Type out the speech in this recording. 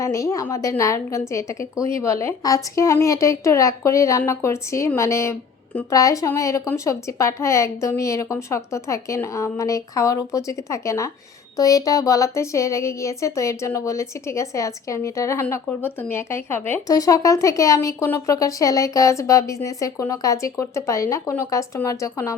নেই, আমাদের নারায়ণগঞ্জে এটাকে কুহি বলে। আজকে আমি এটা একটু রাগ করে রান্না করছি, মানে প্রায় সময় এরকম সবজি পাঠায় একদমই এরকম শক্ত থাকে, মানে খাওয়ার উপযোগী থাকে না। তো এটা বলাতে সে রেগে গিয়েছে, তো এর জন্য বলেছি ঠিক আছে আজকে আমি এটা রান্না করব, তুমি একাই খাবে। তো সকাল থেকে আমি কোনো প্রকার সেলাই কাজ বা বিজনেসের কোনো কাজই করতে পারি না। কোনো কাস্টমার যখন